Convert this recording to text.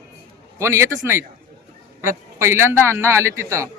कोण येतच नाहीत. पहिल्यांदा अण्णा आले तिथं.